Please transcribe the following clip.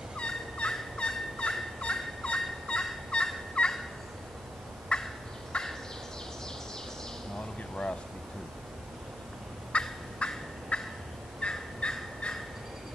Now it'll get raspy too.